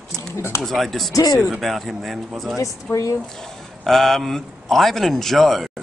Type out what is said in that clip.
Was I dismissive about him then, was I? Were you? Ivan and Joe.